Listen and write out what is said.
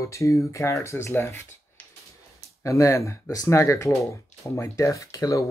Two characters left. And then the Snagga Claw on my Death Killer